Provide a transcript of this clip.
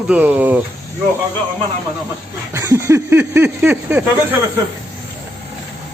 Oldu. Yok aga, aman aman aman. Tövbe tövbe tövbe.